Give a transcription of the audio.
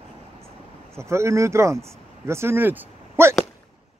Ça fait 1 minute 30. Il reste 1 minute. Oui.